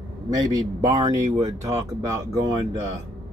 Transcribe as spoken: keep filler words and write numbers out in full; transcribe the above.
Maybe Barney would talk about going to